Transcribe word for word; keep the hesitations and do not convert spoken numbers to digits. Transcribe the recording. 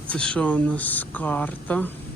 Це що у нас, карта?